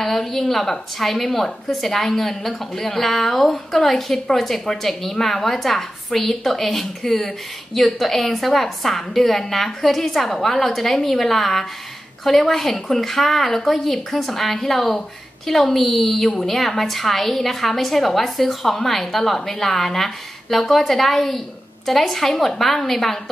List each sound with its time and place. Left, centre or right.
0.0 s a woman's voice: centre